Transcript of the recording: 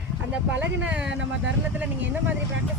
அந்த பழகுன நம்ம தருணத்தில் நீங்கள் என்ன மாதிரி ப்ராக்டிஸ்?